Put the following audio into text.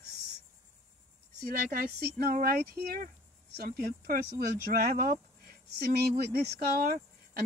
See, like I sit now right here, some person will drive up, see me with this car, and